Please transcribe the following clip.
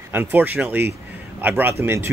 Unfortunately, I brought them in too